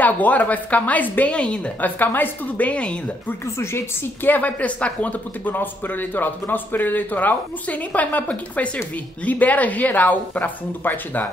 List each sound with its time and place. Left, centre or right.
0.0 s speech: left
3.5 s speech: left
4.3 s speech: left